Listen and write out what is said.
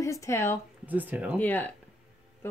His tail. It's his tail. Yeah.